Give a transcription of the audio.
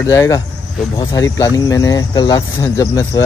जाएगा। तो बहुत सारी प्लानिंग मैंने कल रात जब मैं सोया।